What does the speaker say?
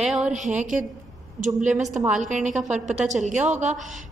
और हैं के जुमले में इस्तेमाल करने का फ़र्क पता चल गया होगा।